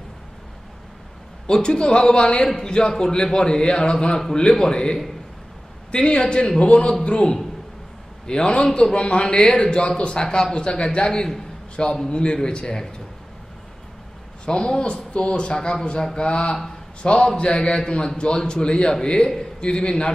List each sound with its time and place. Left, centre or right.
1.5 s speech: left
10.2 s speech: left
10.5 s a man's voice: left
14.4 s speech: left